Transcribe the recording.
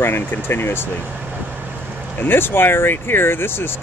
Running continuously. And this wire right here, this is